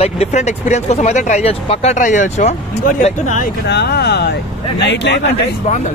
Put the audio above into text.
Like different experience కోసం అయితే try చేయొచ్చు, పక్కా ట్రై చేయొచ్చు. ఇంకోటి చెప్తున్నా, ఇక్కడ నైట్ లైఫ్ అంటే.